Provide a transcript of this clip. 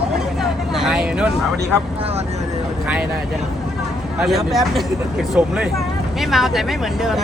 ใครนุ่น สวัสดีครับ ใครนะจะ เดี๋ยวแป๊บนึง เป็นสมเลย ไม่เมาแต่ไม่เหมือนเดิม